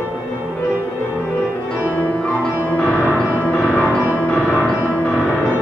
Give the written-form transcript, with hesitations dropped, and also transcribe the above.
(no speech)